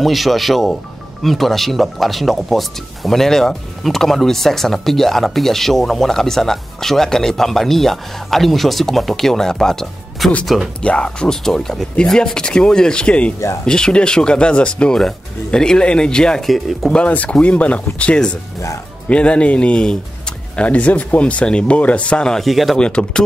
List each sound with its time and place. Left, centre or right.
0.0 s speech: centre
10.8 s speech: left
11.2 s speech: centre
15.0 s speech: centre
16.4 s speech: centre
16.9 s speech: left
22.5 s speech: centre
22.8 s speech: centre